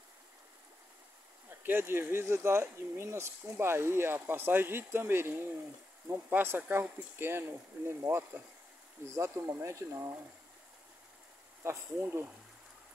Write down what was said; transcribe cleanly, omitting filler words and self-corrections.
Aqui é a divisa de Minas com Bahia, a passagem de Itamirim. Não passa carro pequeno nem moto. Exatamente não. Tá fundo.